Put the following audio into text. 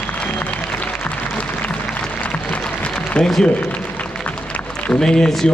Thank you. Romania is yours.